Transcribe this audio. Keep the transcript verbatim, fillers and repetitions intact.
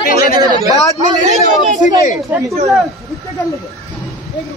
बाद में ले लेना वापसी में।